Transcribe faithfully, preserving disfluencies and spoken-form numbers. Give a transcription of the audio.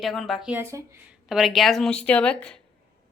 এখন বাকি আছে, তারপরে গ্যাস মুছতে হবে।